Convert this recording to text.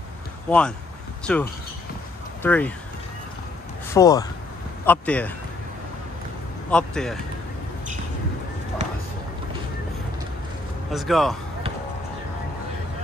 1, 2, 3, 4. Up there. Up there. Let's go.